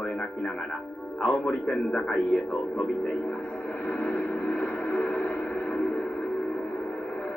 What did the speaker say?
描きながら青森県境へと伸びています。